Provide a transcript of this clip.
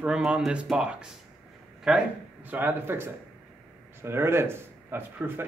Room on this box. Okay? So I had to fix it. So there it is. That's proof that